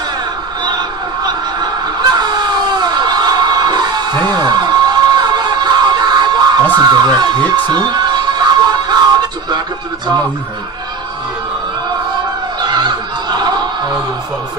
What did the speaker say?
Damn. That's a direct hit too. To back up to the top. I know he hurt. Yeah, nah. I don't give a fuck.